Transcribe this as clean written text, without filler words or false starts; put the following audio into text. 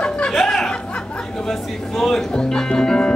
Yeah! Iko basi Claude.